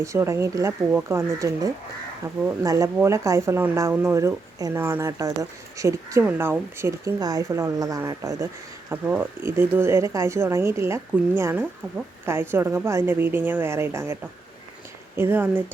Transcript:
കായ്ച്ചു തുടങ്ങിയിട്ടില്ല, പൂവൊക്കെ വന്നിട്ടുണ്ട്. അപ്പോൾ നല്ലപോലെ കായ്ഫലം ഉണ്ടാകുന്ന ഒരു ഇനമാണ് കേട്ടോ ഇത്. ശരിക്കും ഉണ്ടാവും, ശരിക്കും കായ്ഫലം ഉള്ളതാണ് കേട്ടോ ഇത്. അപ്പോൾ ഇത് ഇതുവരെ കായ്ച്ചു തുടങ്ങിയിട്ടില്ല, കുഞ്ഞാണ്. അപ്പോൾ കായ്ച്ചു തുടങ്ങുമ്പോൾ അതിന്റെ വീഡിയോ ഞാൻ വേറെ ഇടാം കേട്ടോ. ഇത് വന്നിട്ട്.